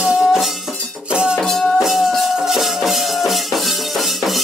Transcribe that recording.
(no speech)